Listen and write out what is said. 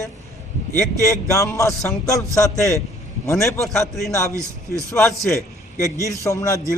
એક એક ગામમાં સંકલ્પ સાથે મને પણ ખાતરીના વિશ્વાસ છે કે ગીર સોમનાથ જિલ્લા.